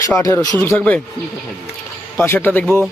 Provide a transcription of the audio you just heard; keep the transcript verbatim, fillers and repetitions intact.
একশো আঠেরো, সুযোগ থাকবে। পাশেরটা দেখবো।